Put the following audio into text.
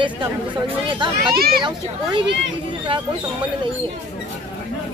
इसका मुझे समझ में नहीं आता। बाकी मेरा उससे कोई भी किसी तरह कोई संबंध नहीं है।